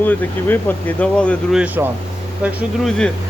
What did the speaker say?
Були такі випадки і давали другий шанс. Так що, друзі,